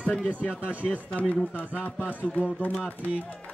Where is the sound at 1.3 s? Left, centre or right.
Left.